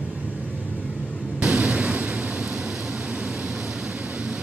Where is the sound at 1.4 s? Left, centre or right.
Right.